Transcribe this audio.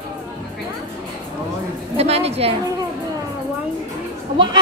The manager. Can I have wine, please?